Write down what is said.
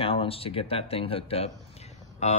Challenge to get that thing hooked up.